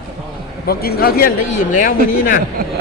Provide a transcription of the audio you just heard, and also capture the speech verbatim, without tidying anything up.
บอกกินข้าวเที่ยงก็อิ่มแล้วมื้อนี้นะ